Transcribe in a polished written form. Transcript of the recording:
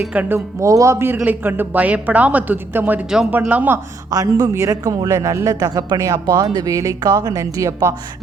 கண்டும் மோவாபியர்களை கண்டும் பயப்படாம துதித்த மாதிரி ஜெபம் பண்ணலாமா? அன்பும் இரக்கமும் உள்ள நல்ல தகப்பனே அப்பா, இந்த வேலைக்காக நன்றி அப்பா.